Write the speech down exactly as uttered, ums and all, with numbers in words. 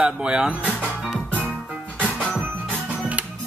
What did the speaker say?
Bad boy on.